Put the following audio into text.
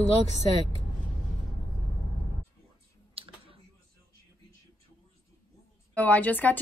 Look sick. So I just got to